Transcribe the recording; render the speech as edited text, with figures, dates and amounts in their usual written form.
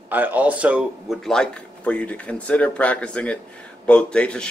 I also would like for you to consider practicing it both